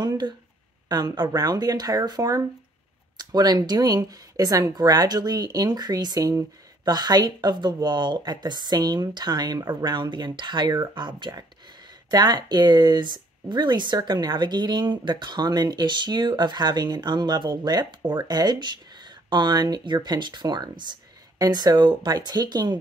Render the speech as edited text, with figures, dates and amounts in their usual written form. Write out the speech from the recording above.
Around the entire form, what I'm doing is I'm gradually increasing the height of the wall at the same time around the entire object. That is really circumnavigating the common issue of having an unlevel lip or edge on your pinched forms. And so by taking